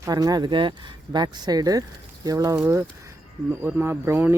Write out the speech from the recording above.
பாருங்கள், அதுக்கு back side எவ்வளவு ஒரு ப்ரௌனி.